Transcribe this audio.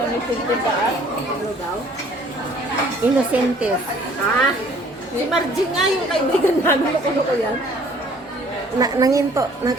Ano daw? Innocentes. Ah, si Margie nga yung kaibigan namin, loko-loko yan. Nanginto, nag